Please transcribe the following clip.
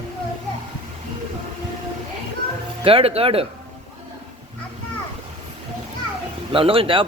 கேடு கேடு. நான் இன்னும் கொஞ்சம் தேவை.